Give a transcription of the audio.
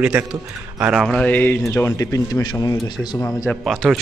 থাকতো। আর আমরা এই যখন টিফিন টিফিন সময় হতো, সে সময় আমি যা পাথর।